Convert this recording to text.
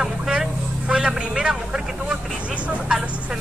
Mujer fue la primera mujer que tuvo trillizos a los